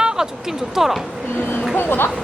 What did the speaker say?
좋긴 좋더라. 홍보나?